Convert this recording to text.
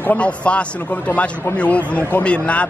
Come alface, não come tomate, não come ovo, não come nada.